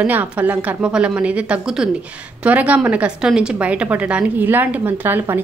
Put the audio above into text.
ఆ ఫలం, కర్మఫలం అనేది తగ్గుతుంది. త్వరగా మన కష్టం నుంచి బయటపడడానికి ఇలాంటి మంత్రాలు పని.